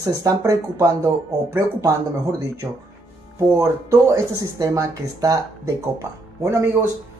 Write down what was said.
Se están preocupando, o preocupando mejor dicho, por todo este sistema que está de copa. Bueno amigos,